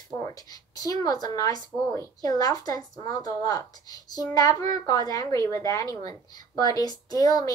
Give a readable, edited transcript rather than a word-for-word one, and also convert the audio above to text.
Fault. Tim was a nice boy. He laughed and smiled a lot. He never got angry with anyone, but it still made